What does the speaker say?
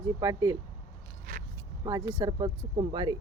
जी पाटील, माजी सरपंच, कुंभारी.